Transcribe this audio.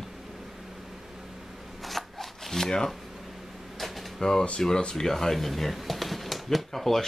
Yeah. Oh, let's see what else we got hiding in here. We got a couple extra.